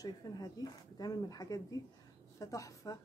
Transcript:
شايفينها دي بتتعمل من الحاجات دي، فتحفه.